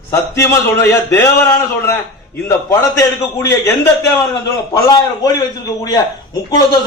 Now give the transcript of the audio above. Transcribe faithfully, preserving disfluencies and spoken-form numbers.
சத்தியமா சொல்றேன், ஏன் தேவரான சொல்றேன், இந்த படத்தை எடுக்கக்கூடிய எந்த தேவன் சொல்லுங்க, பல்லாயிரம் கோடி வச்சிருக்கக்கூடிய முக்குலத்தை.